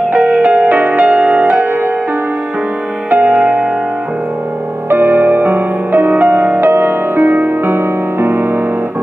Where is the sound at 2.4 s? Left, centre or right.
Right.